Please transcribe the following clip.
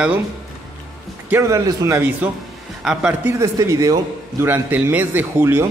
Quiero darles un aviso. A partir de este video, durante el mes de julio,